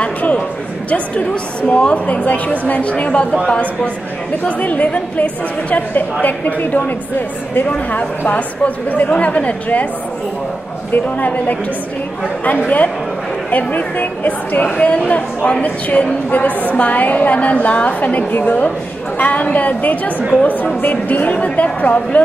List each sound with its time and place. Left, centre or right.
0.0 s a sound: left
0.8 s a woman's voice: left
8.3 s a woman's voice: left
10.9 s a woman's voice: left